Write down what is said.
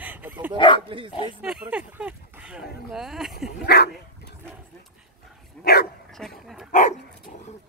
А Добре, гледай, излезе напред. Да. Чакай.